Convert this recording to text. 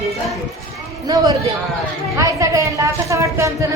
नवरदेव. हाय सगळ्यांना, कसं वाटतं आमचं?